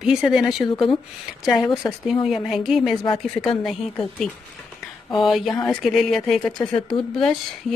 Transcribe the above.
से देना शुरू करूँ, चाहे वो सस्ती हो या महंगी, मैं इस बात की फ़िक्र नहीं करती। और यहाँ इसके लिए लिया था एक अच्छा सा टूथब्रश।